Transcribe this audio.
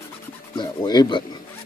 that way, but